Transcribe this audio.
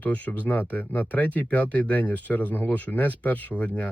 Того, щоб знати, на третій, п'ятий день, я ще раз наголошую, не з першого дня.